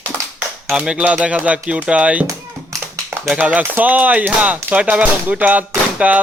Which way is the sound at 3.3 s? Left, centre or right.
Right.